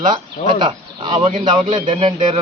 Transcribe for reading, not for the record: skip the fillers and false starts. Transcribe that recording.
ಆಯ್ತಾ? ಅವಾಗಿಂದ ಅವಾಗಲೇ then and there.